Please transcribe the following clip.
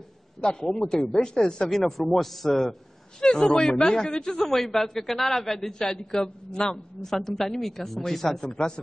Dacă omul te iubește, să vină frumos în Ce să mă iubească? De ce să mă iubească? Că n-ar avea de ce, adică nu s-a întâmplat nimic ca să mă iubească. Nu ți s-a întâmplat să